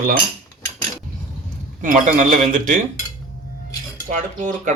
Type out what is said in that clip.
mutton நல்லா வெந்துட்டு இப்போ அடுப்பில் ஒரு